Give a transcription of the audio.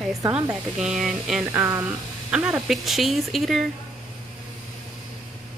Okay, so I'm back again, and I'm not a big cheese eater.